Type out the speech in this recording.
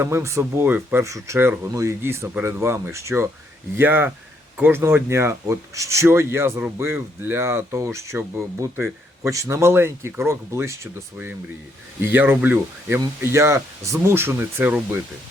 Самим собою в першу чергу, ну і дійсно перед вами, що я кожного дня, от що я зробив для того, щоб бути хоч на маленький крок ближче до своєї мрії. І я роблю, я змушений це робити.